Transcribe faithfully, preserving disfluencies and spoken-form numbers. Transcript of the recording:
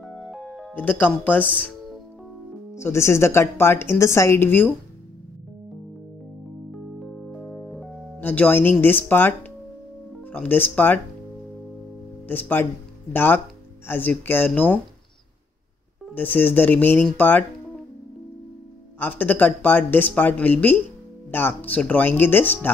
with the compass. So this is the cut part in the side view. Now joining this part from this part, this part dark, as you can know. This is the remaining part. After the cut part, this part will be dark. So drawing this dark.